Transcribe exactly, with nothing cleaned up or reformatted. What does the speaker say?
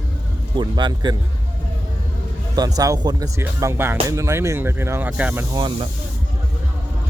บุญบ้านเกิน ตอนเช้าคนก็เสียบางๆนิดน้อยหนึงเลยพี่น้องอากาศมันร้อนเนาะ.